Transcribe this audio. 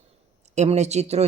એમણે ચિત્રો.